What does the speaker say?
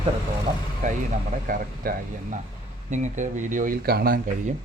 എത്രത്തോളം കൈ നമ്മുടെ കറക്റ്റായി എന്ന് നിങ്ങൾക്ക് വീഡിയോയിൽ കാണാൻ കഴിയും.